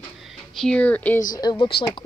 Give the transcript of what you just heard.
Here is, it looks like